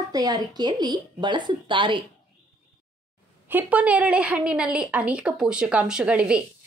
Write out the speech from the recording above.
ತಯಾರಿಕೆಯಲ್ಲಿ ಬಳಸುತ್ತಾರೆ. ಹಿಪ್ಪುನೇರಳೆ ಹಣ್ಣಿನಲ್ಲಿ ಅನೇಕ ಪೋಷಕಾಂಶಗಳಿವೆ.